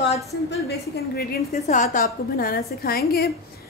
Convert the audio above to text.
आज simple basic ingredients के साथ आपको बनाना सिखाएंगे।